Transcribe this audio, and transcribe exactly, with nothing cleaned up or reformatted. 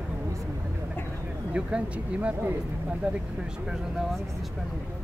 Ñukanchik imapi pantarikpish perdonawan nishpami.